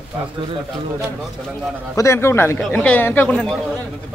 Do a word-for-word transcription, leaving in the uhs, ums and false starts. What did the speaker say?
కొద్దిగా వెనక ఉండాలి, ఇంకా వెనక వెనక ఉండండి.